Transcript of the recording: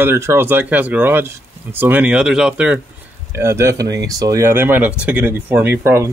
Brother Charles Diecast Garage and so many others out there. Yeah, definitely. So yeah, they might have taken it before me probably.